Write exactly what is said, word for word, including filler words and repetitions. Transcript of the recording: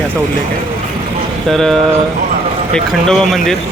असा उल्लेख आहे. तर अ, हे खंडोबा मंदिर.